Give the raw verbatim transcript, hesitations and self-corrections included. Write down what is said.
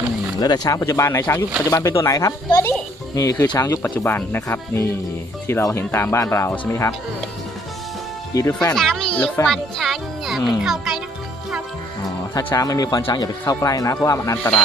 อืมแล้วแต่ช้างปัจจุบันไหนช้างยุคปัจจุบันเป็นตัวไหนครับ ตัวนี้ นี่คือช้างยุคปัจจุบันนะครับ นี่ที่เราเห็นตามบ้านเราใช่ไหมครับ elephant ช้างมี elephant ควานช้างอย่าไปเข้าใกล้นะครับ อ๋อถ้าช้างไม่มีควานช้างอย่าไปเข้าใกล้นะเพราะว่ามันอันตราย